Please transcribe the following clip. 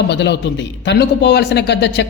మొదలవుతుంది. తన్నుకుపోవాల్సిన గద్ద.